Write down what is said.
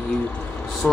You.